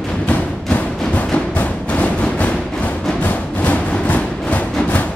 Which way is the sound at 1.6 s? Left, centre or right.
Left.